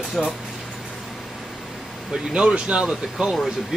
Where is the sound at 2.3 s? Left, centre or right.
Right.